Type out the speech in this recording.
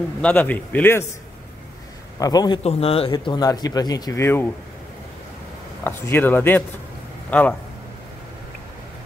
Nada a ver, beleza? Mas vamos retornar aqui pra gente ver a sujeira lá dentro. Olha lá.